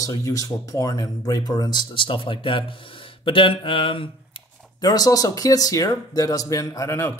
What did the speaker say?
Used for porn and raper and stuff like that. But then there is also kids here that has been, I don't know,